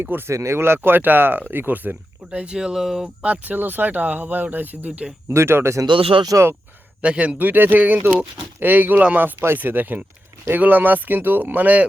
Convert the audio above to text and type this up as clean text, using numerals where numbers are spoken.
করছেন এগুলা কয়টা ই করছেন? উঠাইছি হলো 5 ছিল 6টা, হবাই উঠাইছি দুইটাই। দুইটা উঠাইছেন। তো দর্শক দেখেন দুইটাই থেকে কিন্তু এইগুলা মাছ পাইছে। দেখেন এগুলা মাছ কিন্তু মানে।